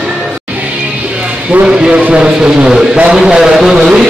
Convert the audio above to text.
Con 10:49. Vamos ahora con Edith.